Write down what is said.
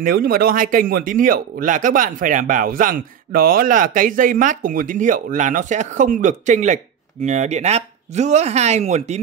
Nếu như mà đo hai kênh nguồn tín hiệu là các bạn phải đảm bảo rằng đó là cái dây mát của nguồn tín hiệu là nó sẽ không được chênh lệch điện áp giữa hai nguồn tín.